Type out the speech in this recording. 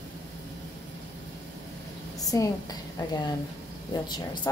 Sink, again, wheelchair.